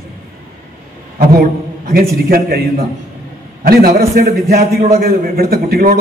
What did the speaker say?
അപ്പോൾ അങ്ങനെ ചിരിക്കാൻ കഴിയുന്ന, അല്ലെങ്കിൽ നവരസയുടെ വിദ്യാർത്ഥികളോടൊക്കെ ഇവിടുത്തെ കുട്ടികളോട്.